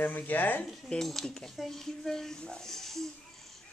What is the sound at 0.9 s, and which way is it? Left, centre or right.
Speech, centre.